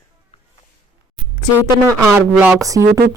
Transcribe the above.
Chetana R vlogs YouTube.